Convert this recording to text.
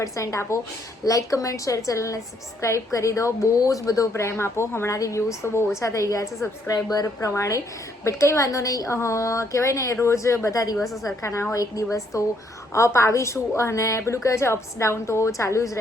આપો. Like, comment, share, ચેનલને subscribe કરી દો. બહુ જ બધો પ્રેમ આપો. હમણાંથી વ્યૂઝ તો બહુ ઓછા થઈ ગયા છે સબસ્ક્રાઈબર પ્રમાણે, બટ કંઈ વાંધો નહીં. કહેવાય ને, રોજ બધા દિવસો સરખા ના હોય. એક દિવસ તો અપ આવીશું અને પેલું કહેવાય છે, અપ્સ ડાઉન તો ચાલુ જ રહે.